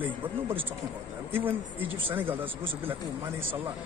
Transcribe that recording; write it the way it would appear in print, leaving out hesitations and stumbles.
But nobody's talking about that. Even Egypt, Senegal, that's supposed to be like, oh, Mane, Salah.